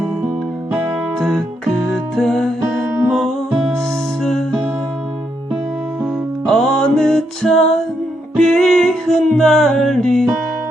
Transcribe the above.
듯 그대 모습 어느 찬비 흩날린.